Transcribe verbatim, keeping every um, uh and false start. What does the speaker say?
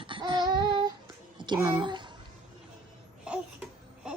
Aki mama.